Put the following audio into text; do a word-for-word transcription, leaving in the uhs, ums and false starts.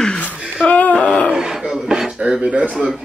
Uh, Urban, that's so.